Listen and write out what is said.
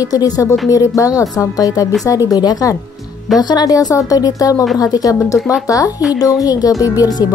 Itu disebut mirip banget sampai tak bisa dibedakan. Bahkan ada yang sampai detail memperhatikan bentuk mata, hidung, hingga bibir si.